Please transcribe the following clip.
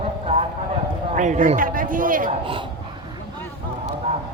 ไอ้ จากนาที